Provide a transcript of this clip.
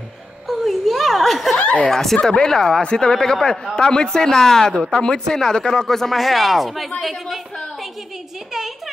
Oh, yeah! É, assim também não. Assim também pegou pra... Tá muito sem nada, tá muito sem nada. Eu quero uma coisa mais real. Gente, mas tem que vir de dentro.